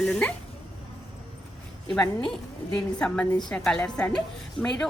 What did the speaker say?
ఉన్నాయి. ఇవన్నీ దీనికి సంబంధించిన కలర్స్ అండి. మీరు.